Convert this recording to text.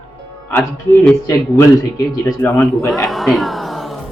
আজকের এসছে গুগল থেকে, যেটা ছিল আমার গুগল অ্যাডসেন্স।